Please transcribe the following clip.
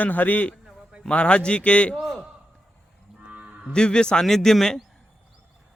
हरि महाराज जी के दिव्य सानिध्य में।